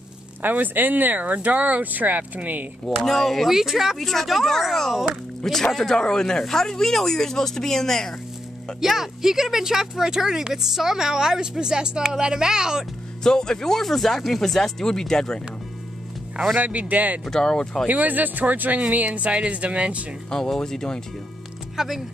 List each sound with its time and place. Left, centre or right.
0.4 s speech: right
3.0 s speech: centre
3.4 s speech: centre
4.0 s speech: centre
8.8 s speech: centre
13.2 s speech: centre
16.5 s speech: right
17.2 s speech: centre
17.8 s speech: right
18.8 s speech: right
20.2 s speech: centre
21.7 s speech: centre